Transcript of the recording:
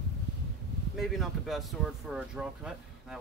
Maybe not the best sword for a draw cut. That